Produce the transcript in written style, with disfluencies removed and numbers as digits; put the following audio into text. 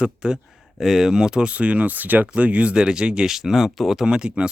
Isıttı. Motor suyunun sıcaklığı 100 derece geçti. Ne yaptı? Otomatikman.